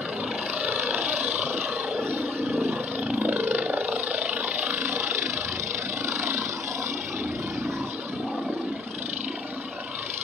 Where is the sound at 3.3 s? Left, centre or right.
Right.